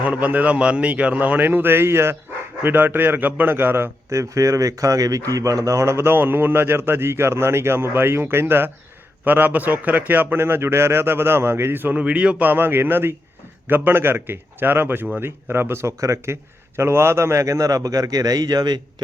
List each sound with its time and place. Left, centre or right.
0.0 s a man's voice: centre
4.1 s a man's voice: right